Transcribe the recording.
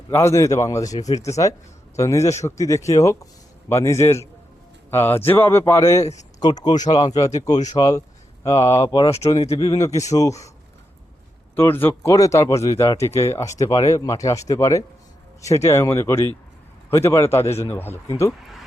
রাজনীতিতে বাংলাদেশে ফিরতে চায়। তো নিজের শক্তি দেখিয়ে হোক বা নিজের যেভাবে পারে কূটকৌশল, আন্তর্জাতিক কৌশল, পররাষ্ট্রনীতি, বিভিন্ন কিছু তোড়জোড় করে তারপর যদি তারা টিকে আসতে পারে, মাঠে আসতে পারে, সেটি আমি মনে করি হইতে পারে তাদের জন্য ভালো। কিন্তু